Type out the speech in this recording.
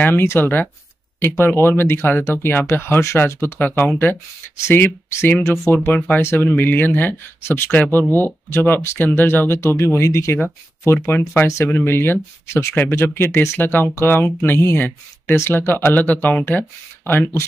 ही चल रहा है। एक बार और मैं दिखा देता हूँ कि यहाँ पे हर्ष राजपूत का अकाउंट है, सेम जो 4.57 मिलियन है सब्सक्राइबर, वो जब आप इसके अंदर जाओगे तो भी वही दिखेगा 4.57 मिलियन सब्सक्राइबर, जबकि टेस्ला का अकाउंट नहीं है, टेस्ला का अलग अकाउंट है। एंड उस